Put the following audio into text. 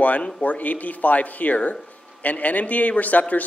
1 or AP5 here, and NMDA receptors